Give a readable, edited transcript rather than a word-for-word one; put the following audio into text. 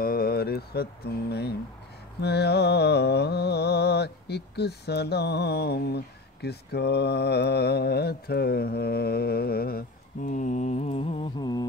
ख़त में नया एक सलाम किसका था।